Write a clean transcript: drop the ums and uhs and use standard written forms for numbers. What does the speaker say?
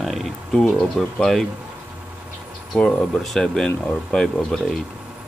Ay 2 over 5, 4 over 7, or 5 over 8.